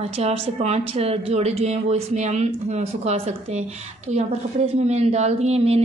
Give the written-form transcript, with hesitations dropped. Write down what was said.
4 से 5 जोड़े जो हैं वो इसमें हम सुखा सकते हैं। तो यहाँ पर कपड़े इसमें मैंने डाल दिए हैं। मैंने।